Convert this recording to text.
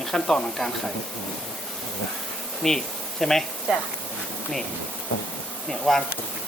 ขั้นตอนของการไข นี่ใช่ไหม จ้ะ นี่ เนี่ยวาง